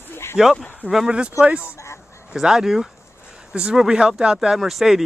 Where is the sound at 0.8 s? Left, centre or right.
Centre.